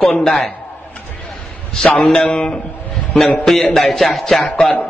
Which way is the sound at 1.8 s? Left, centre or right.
Centre.